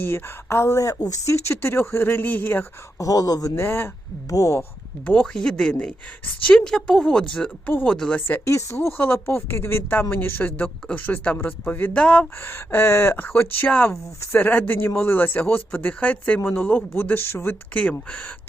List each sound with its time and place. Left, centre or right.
0.0 s speech: left
3.0 s speech: left
3.5 s speech: left
4.3 s speech: left
5.0 s speech: centre
5.3 s a woman's voice: centre
8.4 s speech: left; by 12.3 s centre
12.4 s speech: left